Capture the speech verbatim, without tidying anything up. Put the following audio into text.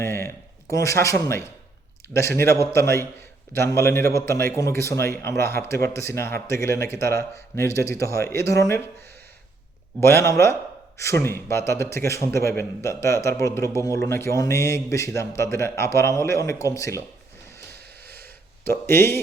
কোনো শাসন নাই, দেশে নিরাপত্তা নাই, জানমালের নিরাপত্তা নাই, কোনো কিছু নাই, আমরা হাঁটতে পারতেছি না, হাঁটতে গেলে নাকি তারা নির্যাতিত হয়, এ ধরনের বয়ান আমরা শুনি বা তাদের থেকে শুনতে পাইবেন। তারপর দ্রব্যমূল্য নাকি অনেক বেশি দাম, তাদের আপার আমলে অনেক কম ছিল। তো এই।